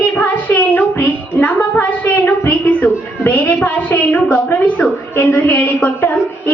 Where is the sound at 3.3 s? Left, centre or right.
Left.